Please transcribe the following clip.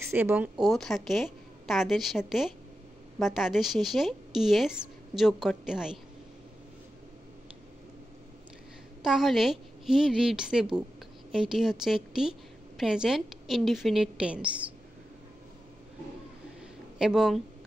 এবং ও থাকে, তাদের সাথে বা তাদের শেষে ইএস যোগ করতে হয়। তাহলে "He reads a book", এইটি হচ্ছে একটি present indefinite tense এবং